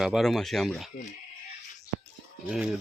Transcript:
12 মাসে আমরা।